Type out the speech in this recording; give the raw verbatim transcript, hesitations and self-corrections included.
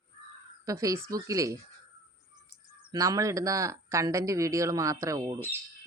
ഇപ്പം ഫേസ്ബുക്കിലേ നമ്മളിടുന്ന കണ്ടൻറ്റ് വീഡിയോകൾ മാത്രമേ ഓടൂ.